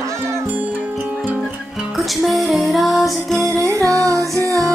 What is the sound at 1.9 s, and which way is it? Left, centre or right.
Music, centre.